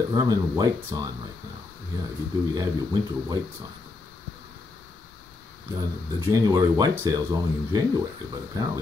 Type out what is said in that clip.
Ermine whites on right now. Yeah, you do. You have your winter whites on. The January white sale's only in January, but apparently